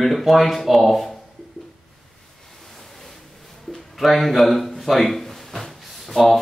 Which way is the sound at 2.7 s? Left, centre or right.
Centre.